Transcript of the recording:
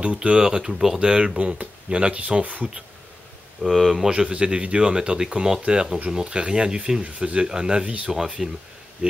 D'auteur et tout le bordel, bon, il y en a qui s'en foutent. Moi je faisais des vidéos en mettant des commentaires, donc je ne montrais rien du film, je faisais un avis sur un film. Et